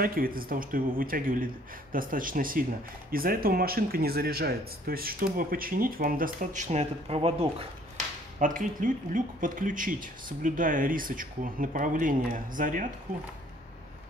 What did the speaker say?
Из-за того, что его вытягивали достаточно сильно. Из-за этого машинка не заряжается. То есть, чтобы починить, вам достаточно этот проводок открыть люк, подключить, соблюдая рисочку направления зарядку.